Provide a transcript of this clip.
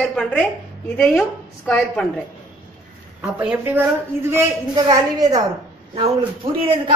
பண்ணுறேன், இதையும் ஸ்கொயர் பண்ணுறேன். அப்போ எப்படி வரும்? இதுவே இந்த வேல்யூவே தான் வரும். நான் உங்களுக்கு புரியறதுக்காக.